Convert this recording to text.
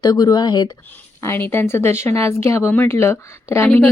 गुरु आहेत आणि त्यांचं दर्शन आज घ्यावं म्हटलं तर आम्ही.